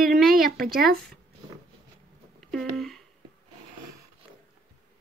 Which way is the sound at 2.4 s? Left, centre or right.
Centre.